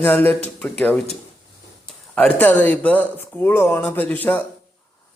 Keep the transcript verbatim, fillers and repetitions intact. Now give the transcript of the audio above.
Alert പ്രഖ്യാപിച്ചു. അടുത്ത അറിയിപ്പ്, സ്കൂൾ ഓണ പരീക്ഷ.